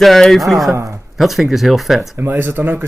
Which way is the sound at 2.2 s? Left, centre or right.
Right.